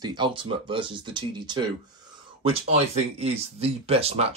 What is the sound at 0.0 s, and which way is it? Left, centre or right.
Speech, centre.